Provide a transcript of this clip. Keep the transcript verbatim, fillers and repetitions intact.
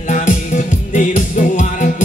Lamig di suara.